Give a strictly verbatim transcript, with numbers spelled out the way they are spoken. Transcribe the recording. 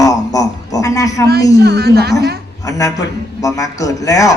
บ่บ่ อนาคามีอีหรอ อันนั้นเปิ้นบ่มาเกิดแล้ว